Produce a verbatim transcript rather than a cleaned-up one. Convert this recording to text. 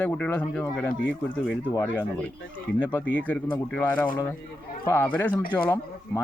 കുട്ടികളെ സംബന്ധിച്ച് നമുക്കറിയാം, തീക്കുരുത്ത് വെയിലത്ത് വാടുക എന്ന് പറയും. ഇന്നിപ്പോൾ തീ കുരുക്കുന്ന കുട്ടികളാരാ ഉള്ളത്? അപ്പോൾ അവരെ സംബന്ധിച്ചോളം.